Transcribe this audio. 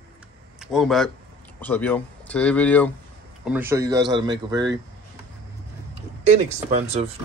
Welcome back. What's up, yo? Today's video, I'm going to show you guys how to make a very inexpensive